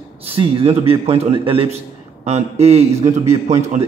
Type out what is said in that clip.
C is going to be a point on the ellipse, and A is going to be a point on the